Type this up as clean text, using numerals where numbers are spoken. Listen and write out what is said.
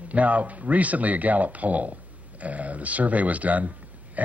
Now, recently a Gallup poll, the survey was done.